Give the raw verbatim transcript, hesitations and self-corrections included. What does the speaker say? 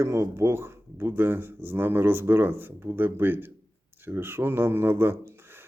Бог буде з нами розбиратися, буде бити. Через що нам треба.